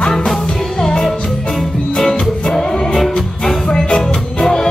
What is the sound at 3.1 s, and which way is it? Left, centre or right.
Music, left.